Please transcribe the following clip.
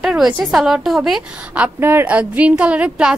রয়েছে, সালোয়ারটা হবে আপনার গ্রিন কালারের।